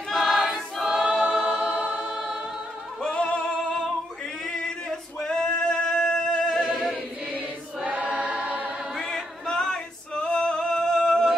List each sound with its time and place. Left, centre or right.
0.1 s choir: centre
0.4 s choir: centre
1.6 s choir: right
3.0 s music: left
4.8 s male singing: centre
6.4 s a sound: centre
7.3 s choir: right
8.9 s male singing: centre